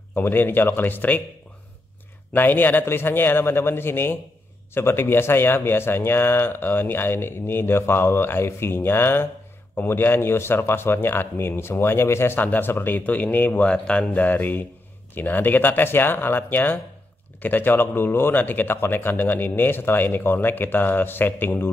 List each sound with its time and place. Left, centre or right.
0.1 s speech: left
2.3 s speech: left
14.2 s speech: left